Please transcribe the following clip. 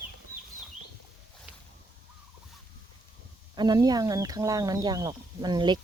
อันนั้นยางอันข้างล่างนั้นยางหรอกมันเล็ก